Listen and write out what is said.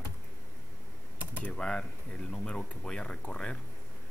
Llevar el número que voy a recorrer.